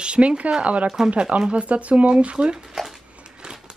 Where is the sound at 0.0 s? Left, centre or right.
Right.